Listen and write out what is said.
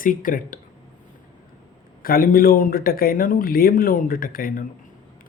Secret. కలిమిలో ఉండుటకైనను లేమిలో ఉండుటకైనను.